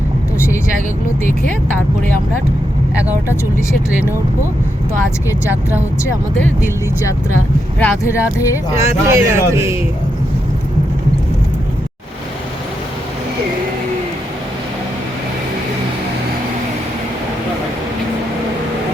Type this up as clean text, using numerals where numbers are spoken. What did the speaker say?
তো সেই জায়গাগুলো দেখে তারপরে আমরা 11:40-এ ট্রেনে উঠবো। তো আজকের যাত্রা হচ্ছে আমাদের দিল্লির যাত্রা। রাধে রাধে। রাধে রাধে।